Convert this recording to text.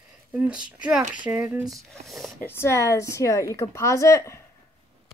Instructions. It says here, you can pause it.